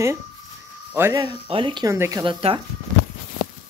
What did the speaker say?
Olha aqui onde é que ela tá.